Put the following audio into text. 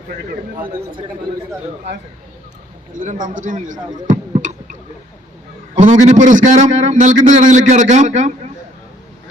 രണ്ടാമത്തെ ടീമില്ല. അപ്പൊ നമുക്കിനി പുരസ്കാരം നൽകുന്ന ചടങ്ങിലേക്ക് കടക്കാം.